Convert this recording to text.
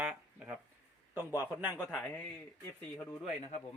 นะครับ ต้องบอกคนนั่งก็ถ่ายให้ FC เขาดูด้วยนะครับผม